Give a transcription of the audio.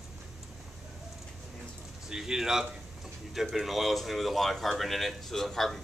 So you heat it up, you dip it in oil or something with a lot of carbon in it, so the carbon